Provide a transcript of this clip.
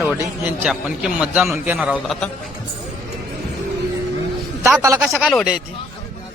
कालवडी यांची आपण किंमत जाणून घेणार आहोत आता. दाताला कशा कालवडी आहे ती?